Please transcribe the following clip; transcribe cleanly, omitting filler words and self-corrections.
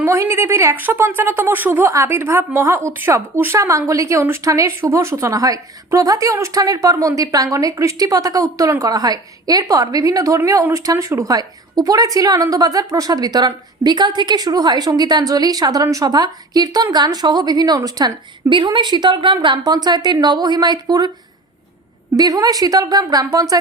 মোহিনী দেবীর 155তম শুভ আবির্ভাব মহা উৎসব উষা মাঙ্গলিকী অনুষ্ঠানের শুভ সূচনা হয়। প্রভাতী অনুষ্ঠানের পর মন্দির প্রাঙ্গণে কৃষ্টি পতাকা উত্তোলন করা হয়। এরপর বিভিন্ন ধর্মীয় অনুষ্ঠান শুরু হয়। উপরে ছিল আনন্দবাজার প্রসাদ বিতরণ। বিকাল থেকে শুরু হয় সঙ্গীতাঞ্জলি, সাধারণ সভা, কীর্তন গান সহ বিভিন্ন অনুষ্ঠান। বীরভূমের শীতলগ্রাম গ্রাম পঞ্চায়েতের নবহিমায়তপুর, বীরভূমের শীতলগ্রাম গ্রাম পঞ্চায়েত।